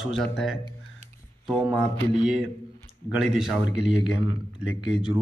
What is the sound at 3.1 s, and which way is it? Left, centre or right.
A man's voice, centre.